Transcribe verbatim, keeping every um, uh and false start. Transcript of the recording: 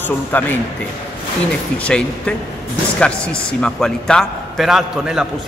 Assolutamente inefficiente, di scarsissima qualità, peraltro nella posizione.